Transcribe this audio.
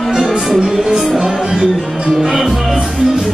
Soy.